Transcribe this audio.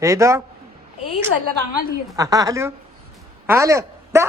ഏതോ? ഏതല്ല, ആലിയോ. ആലു ആലു.